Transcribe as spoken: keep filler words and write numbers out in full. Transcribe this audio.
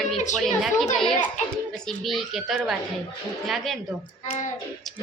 ફોલી નાખી દઈએ, પછી બી કે તરવા થાય, ભૂખ લાગે ને તો.